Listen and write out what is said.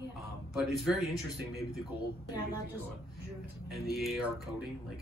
But it's very interesting. Maybe the gold. Yeah, that just drew to me. And the AR coding, like.